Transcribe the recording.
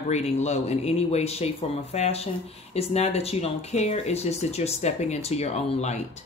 Vibrating low in any way, shape, form, or fashion. It's not that you don't care. It's just that you're stepping into your own light.